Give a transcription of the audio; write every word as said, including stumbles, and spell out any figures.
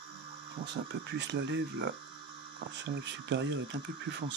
On fonce un peu plus la lèvre là. Sa lèvre supérieure est un peu plus foncée.